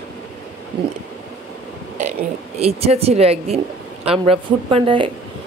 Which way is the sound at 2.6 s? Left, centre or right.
Right.